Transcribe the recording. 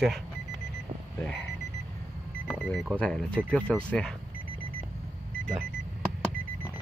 Xe để mọi người có thể là trực tiếp xem xe. Đây.